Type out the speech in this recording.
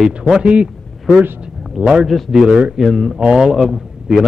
The 21st largest dealer in all of the United